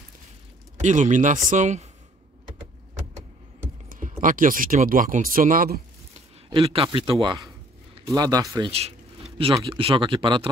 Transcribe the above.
Iluminação. Aqui é o sistema do ar-condicionado. Ele capta o ar lá da frente e joga aqui para trás.